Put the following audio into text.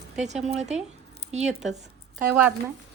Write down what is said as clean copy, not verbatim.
त्याच्यामुळे ते येतच, काय वाद नाही.